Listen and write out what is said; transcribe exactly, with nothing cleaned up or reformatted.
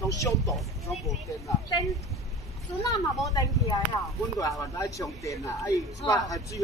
拢小度，拢无电啦。电，阵仔嘛无电起来吼。阮大汉爱充电啦，啊伊这摆还水。